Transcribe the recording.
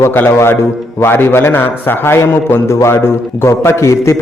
కలవాడు, వారి వలన సహాయము పొందువాడు, గొప్ప కీర్తి.